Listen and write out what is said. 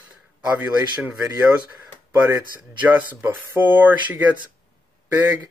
Ovulation videos, but it's just before she gets big.